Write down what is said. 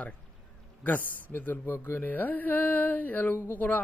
Gas mid walba waa goynaya, lagugu quraac.